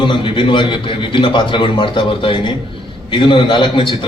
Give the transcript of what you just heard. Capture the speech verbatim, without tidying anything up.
ನಾನು ವಿಭಿನ್ನವಾಗಿ ವಿಭಿನ್ನ ಪಾತ್ರಗಳು ಮಾಡ್ತಾ ಬರ್ತಾ ಇದೀನಿ. ಇದು ನನ್ನ ನಾಲ್ಕನೇ ಚಿತ್ರ.